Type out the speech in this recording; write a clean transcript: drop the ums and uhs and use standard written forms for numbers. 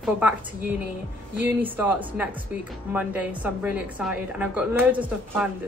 For back to uni. Uni starts next week, Monday, so I'm really excited and I've got loads of stuff planned.